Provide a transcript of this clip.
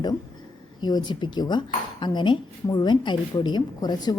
യോജിപ്പിക്കുക. അങ്ങനെ മുഴുവൻ അരിപ്പൊടിയും കുറച്ച്.